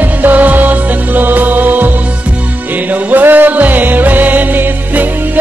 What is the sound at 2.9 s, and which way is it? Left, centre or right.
Music, right.